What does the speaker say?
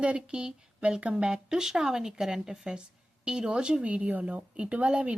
అందరికీ welcome back to Sravani current affairs. ఈరోజు వీడియోలో ఇటీవల